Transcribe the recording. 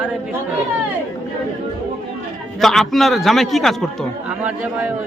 তো আপনার জামাই কি কাজ করতো? আমার জামাই।